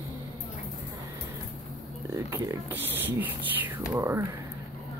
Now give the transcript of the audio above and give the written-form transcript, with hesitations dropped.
Look how cute you are.